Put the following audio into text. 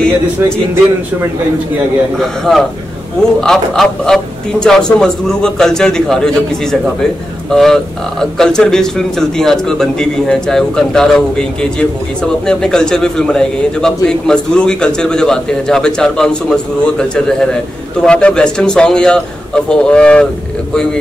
है जिसमें Indian instrument का यूज किया गया है। हाँ, वो आप 300-400 मजदूरों का कल्चर दिखा रहे हो जब किसी जगह पे। Culture based film चलती हैं आजकल, बनती भी हैं, चाहे वो कंतारा हो गई, KGF हो गई, सब अपने अपने कल्चर में फिल्म बनाई गई है। जब आप एक मजदूरों की कल्चर पे जब आते हैं, जहाँ पे 400-500 मजदूरों का कल्चर रह रहा है, तो वहाँ पे आप वेस्टर्न सॉन्ग या कोई।